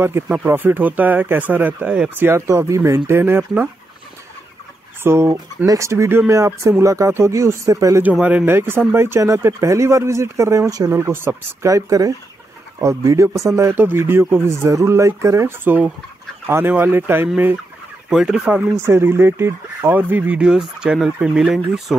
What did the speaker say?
कितना प्रॉफिट होता है, कैसा रहता है। FCR तो अभी मेंटेन है अपना। So next video में आपसे मुलाकात होगी। उससे पहले जो हमारे नए किसान भाई चैनल पे पहली बार विजिट कर रहे हो, चैनल को सब्सक्राइब करें और वीडियो पसंद आए तो वीडियो को भी ज़रूर लाइक करें। सो आने वाले टाइम में पोल्ट्री फार्मिंग से रिलेटेड और भी वीडियोस चैनल पे मिलेंगी। सो।